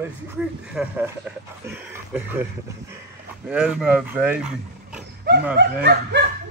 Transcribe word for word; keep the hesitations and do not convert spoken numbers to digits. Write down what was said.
That's my baby. My baby.